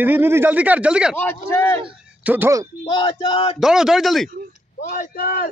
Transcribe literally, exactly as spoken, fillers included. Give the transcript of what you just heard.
निधि निधि जल्दी कर जल्दी कर, थोड़ा दौड़ो दौड़ो जल्दी।